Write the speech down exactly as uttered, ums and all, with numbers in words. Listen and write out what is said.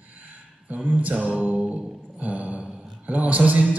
咁就誒係咯，我首先。